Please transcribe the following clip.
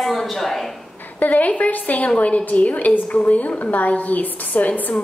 Will enjoy. The very first thing I'm going to do is bloom my yeast. So in some